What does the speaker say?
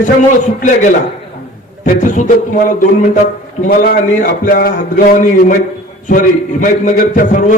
कशामुळे सुटल्या गेला त्याची सुद्धा तुम्हाला 2 मिनिटात तुम्हाला आणि आपल्या हदगाव आणि हिमायतनगरच्या सर्व.